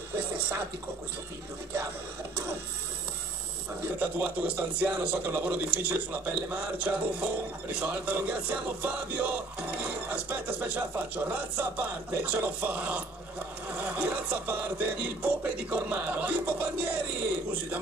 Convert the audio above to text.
Questo è sadico, questo figlio di diavolo. Abbiamo tatuato questo anziano, so che è un lavoro difficile sulla pelle marcia. Boom boom, risolto. Ringraziamo Fabio. Aspetta, aspetta, ce la faccio. Razza a parte, ce l'ho fatta. Razza a parte, il Pope di Cormano. Pippo Palmieri. Scusi, da